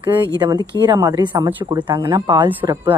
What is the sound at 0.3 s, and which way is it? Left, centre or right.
Speech, centre.